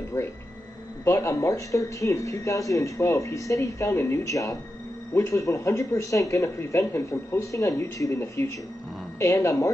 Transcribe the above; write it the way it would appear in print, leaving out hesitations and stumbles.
Break. But on March 13th, 2012, he said he found a new job, which was 100% going to prevent him from posting on YouTube in the future. And on March